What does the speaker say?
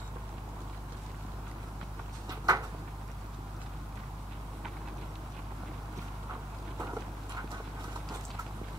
(no speech)